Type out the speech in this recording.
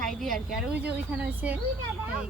খাই দিই আর কি। আর ওই যে ওইখানে হচ্ছে।